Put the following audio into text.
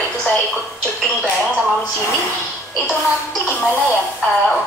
Itu saya ikut jogging bareng sama Miss Yuni. Itu nanti gimana ya?